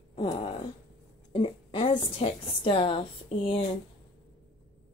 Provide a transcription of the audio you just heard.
And Aztec stuff and